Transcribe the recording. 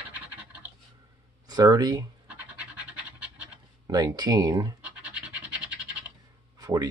30, 19, 42.